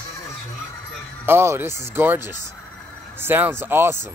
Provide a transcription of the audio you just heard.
Oh, this is gorgeous. Sounds awesome.